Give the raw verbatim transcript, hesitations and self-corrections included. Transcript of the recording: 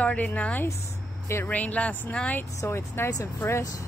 Started nice. It rained last night, so it's nice and fresh.